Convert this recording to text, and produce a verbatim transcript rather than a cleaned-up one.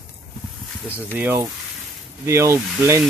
This is the old, the old blend.